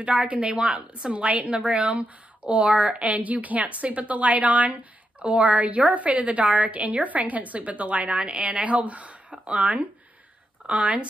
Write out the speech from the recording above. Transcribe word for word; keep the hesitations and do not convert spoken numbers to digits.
The dark and they want some light in the room, or and you can't sleep with the light on, or you're afraid of the dark and your friend can't sleep with the light on, and I hope on, on.